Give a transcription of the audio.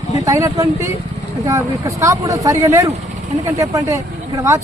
దీనికి తగినటువంటి ఇక్కడ స్టాఫ్ కూడా సరిగా లేరు. ఎందుకంటే చెప్పంటే ఇక్కడ వాచ్.